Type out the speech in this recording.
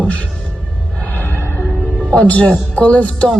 Отже, коли втома.